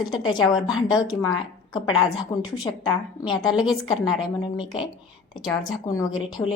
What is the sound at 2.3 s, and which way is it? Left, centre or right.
Speech, centre.